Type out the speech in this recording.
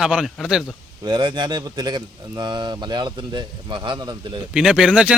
പറഞ്ഞു അടുത്തെടുത്തു. വേറെ ഞാൻ തിലകൻ എന്ന മലയാളത്തിന്റെ മഹാനടൻ തിലകൻ. പിന്നെ പെരുന്തച്ഛൻ.